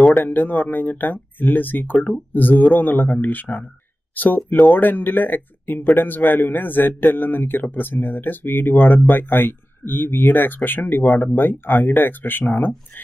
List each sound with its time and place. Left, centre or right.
0.2 s a man's voice: left